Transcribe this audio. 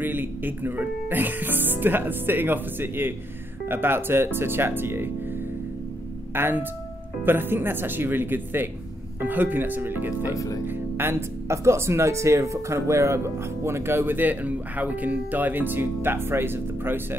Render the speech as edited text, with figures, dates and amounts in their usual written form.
Really ignorant sitting opposite you, about to chat to you. But I think that's actually a really good thing. I'm hoping that's a really good thing. Hopefully. And I've got some notes here of kind of where I want to go with it and how we can dive into that phrase of the process.